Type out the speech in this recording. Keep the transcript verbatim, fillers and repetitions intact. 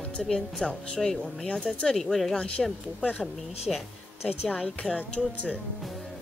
这边走，所以我们要在这里，为了让线不会很明显，再加一颗珠子。